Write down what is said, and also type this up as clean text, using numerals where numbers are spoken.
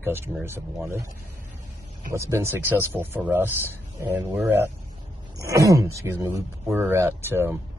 Customers have wanted, what's been successful for us, and we're at, excuse me, we're at